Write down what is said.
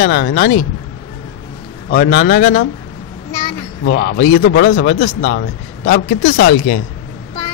क्या नाम है? नानी। और नाना का नाम? नाना। वाह भाई, ये तो बड़ा ज़बरदस्त नाम है। तो आप कितने साल के हैं?